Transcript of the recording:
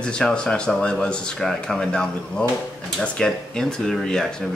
The channel, smash that like button, subscribe, comment down below, and let's get into the reaction.